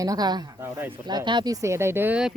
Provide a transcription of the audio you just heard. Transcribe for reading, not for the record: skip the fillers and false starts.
เนาะค่ะ ดาวได้สดได้ ราคาพิเศษได้เด้อ